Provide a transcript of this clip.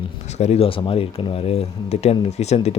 கறி தோசை மாதிரி இருக்குன்னுவார். கிச்சன்.